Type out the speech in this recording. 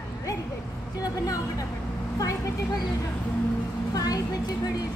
Very good. चलो बनाओ फटाफट। 5 बच्चे खड़े हो जाओ, 5 बच्चे खड़े हो।